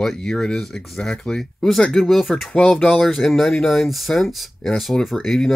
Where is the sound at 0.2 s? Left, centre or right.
Centre.